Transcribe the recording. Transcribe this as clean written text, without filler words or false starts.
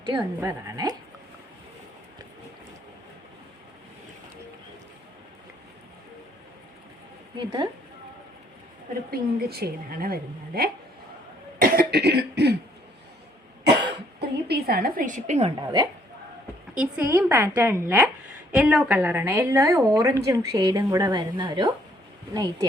9ആണ്. ഇത് ഒരു പിങ്ക് ഷെയ്ഡാണ് വരുന്നത്. 3 പീസാണ്, ഫ്രീ ഷിപ്പിംഗ് ഉണ്ടാവേ. ഈ സെയിം പാറ്റേണിലെ യെല്ലോ കളറാണ്. യെല്ലോ ഓറഞ്ചും ഷെയ്ഡും കൂടെ വരുന്ന ഒരു നൈറ്റി.